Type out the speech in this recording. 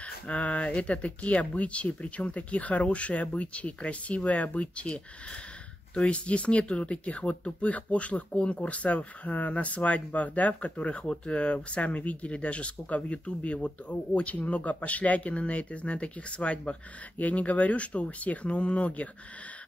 Это такие обычаи, причем такие хорошие обычаи, красивые обычаи. То есть здесь нету вот этих вот тупых, пошлых конкурсов на свадьбах, да, в которых вот вы сами видели даже сколько в Ютубе, вот очень много пошлятины на таких свадьбах. Я не говорю, что у всех, но у многих.